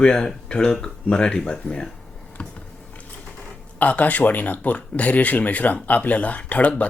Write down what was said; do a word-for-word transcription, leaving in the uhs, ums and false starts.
या ठळक मराठी बातम्या. आकाशवाणी नागपूर, धैर्यशील मेश्राम आपल्याला ठळक.